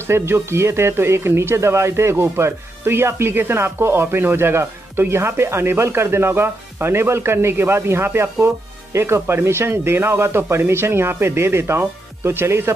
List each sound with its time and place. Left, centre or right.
0.0 s speech: right